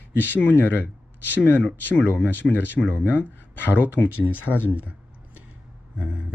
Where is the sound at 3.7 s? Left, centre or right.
Right.